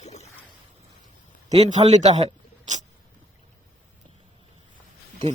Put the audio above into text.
Tin phalli ta hai.